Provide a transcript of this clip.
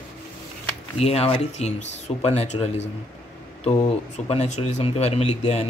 ये है हमारी themes. Super naturalism, तो सुपर नेचुरलिज्म के बारे में लिख दिया।